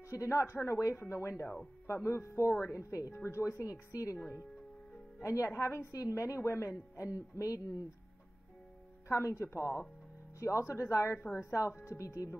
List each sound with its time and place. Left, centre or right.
0.0 s a woman's voice: left
2.5 s a woman's voice: left
2.8 s a woman's voice: left
3.9 s a woman's voice: left
5.2 s a woman's voice: left
7.0 s a woman's voice: left
9.1 s a woman's voice: left